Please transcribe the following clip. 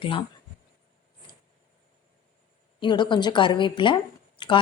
இதோட கொஞ்சம் கருவேப்பிலை.